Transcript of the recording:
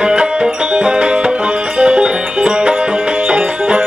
(no speech)